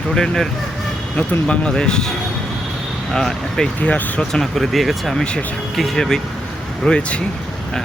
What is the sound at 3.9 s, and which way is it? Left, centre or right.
Speech, left.